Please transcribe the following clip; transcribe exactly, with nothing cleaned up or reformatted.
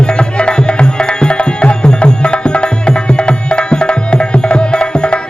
(no speech)